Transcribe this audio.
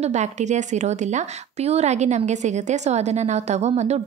Bacterias ಇರೋದಿಲ್ಲ, pure ಆಗಿ ನಮಗೆ ಸಿಗುತ್ತೆ. ಸೊ ಅದನ್ನು ನಾವು ತಗೊಂಬಂದು.